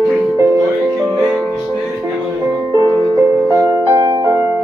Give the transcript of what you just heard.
Той хем не, не ще, няма да му дам. Той е дебелак.